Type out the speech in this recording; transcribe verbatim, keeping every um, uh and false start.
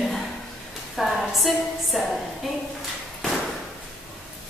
Five, six, seven, eight.